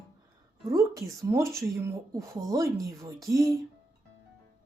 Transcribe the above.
Руки змочуємо у холодній воді.